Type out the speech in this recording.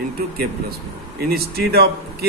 Into k plus 1. Instead of k.